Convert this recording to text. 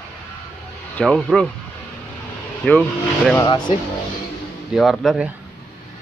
Jauh bro. Yuk, terima kasih. Di order ya.